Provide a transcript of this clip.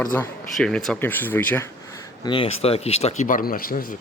Bardzo przyjemnie, całkiem przyzwoicie. Nie jest to jakiś taki bar mleczny.